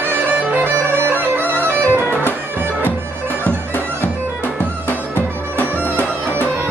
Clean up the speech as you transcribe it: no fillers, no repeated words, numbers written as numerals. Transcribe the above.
(no speech)